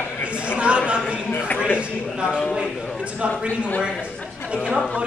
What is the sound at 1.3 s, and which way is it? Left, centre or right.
Speech, left.